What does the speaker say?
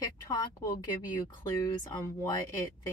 TikTok will give you clues on what it thinks.